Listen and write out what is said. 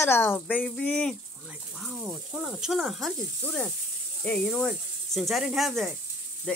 Out, baby. I'm like, wow, Chola, Chola, how did you do that? Hey, you know what? Since I didn't have the